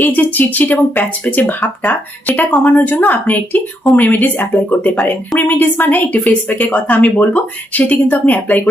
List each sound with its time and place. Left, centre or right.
0.0 s a woman's voice: left